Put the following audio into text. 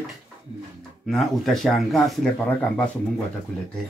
Na utashangaa zile baraka ambazo Mungu atakuletea.